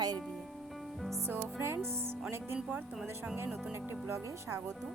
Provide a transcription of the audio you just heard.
ভাইয়ের বিয়ে। So friends, অনেক দিন পর তোমাদের সঙ্গে নতুন একটি ব্লগে স্বাগত।